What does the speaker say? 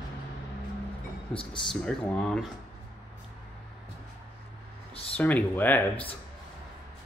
It's got a smoke alarm. So many webs.